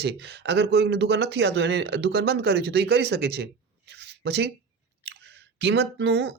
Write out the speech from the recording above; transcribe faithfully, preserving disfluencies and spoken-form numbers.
છે. અગર કોઈને દુકાન નથી આવતું, એને દુકાન બંધ કરવી છે, તો એ કરી શકે છે. પછી કિંમતનું.